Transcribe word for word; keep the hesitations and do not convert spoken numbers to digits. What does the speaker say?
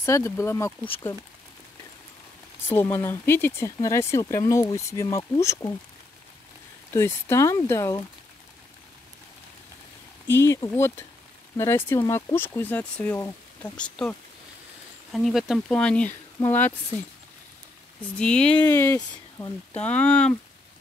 Сада была макушка сломана. Видите, нарастил прям новую себе макушку. То есть там дал. И вот нарастил макушку и зацвел. Так что они в этом плане молодцы. Здесь, вон там.